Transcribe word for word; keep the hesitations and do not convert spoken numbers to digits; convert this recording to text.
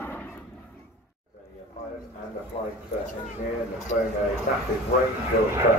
A pilot and a flight uh, engineer, and have flown a massive range of uh,